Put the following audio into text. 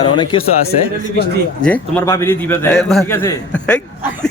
আর অনেক কিছু আছে। জি। তোমার ভাবিরে দিবে, ঠিক আছে।